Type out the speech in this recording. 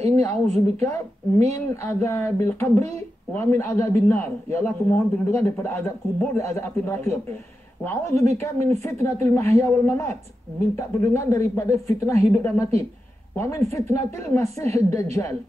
Inni a'udzubika min adzabil qabri wa min adzabin nar. Ya Allah, aku mohon perlindungan daripada azab kubur dan azab api neraka. Wa a'udzubika min fitnatil mahya wal mamat. Minta perlindungan daripada fitnah hidup dan mati. Wa min fitnatil masihid dajjal.